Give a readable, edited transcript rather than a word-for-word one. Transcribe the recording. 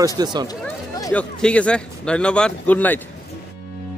Station. দিয়ক, ঠিক আছে, ধন্যবাদ, গুড নাইট।